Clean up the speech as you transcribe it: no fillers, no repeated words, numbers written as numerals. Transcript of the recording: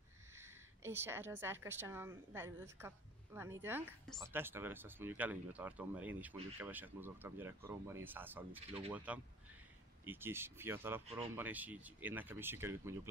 És erre az Árkastalon belül van időnk. A testnevelést azt mondjuk előnybe tartom, mert én is mondjuk keveset mozogtam gyerekkoromban, én 130 kg voltam, így kis fiatalabb koromban, és így én nekem is sikerült mondjuk.